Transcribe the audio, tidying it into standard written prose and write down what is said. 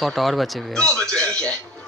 और बचे हुए हैं। दो बचे हैं। ठीक है।